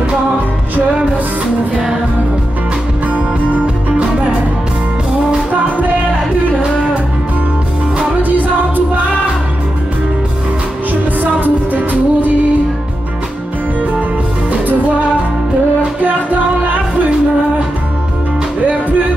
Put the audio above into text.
Quand je me souviens quand même contemplait la lune en me disant tout bas, je me sens tout étourdi de te voir le cœur dans la brume et plus.